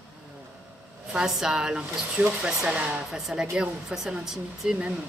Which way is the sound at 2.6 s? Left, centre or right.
Centre.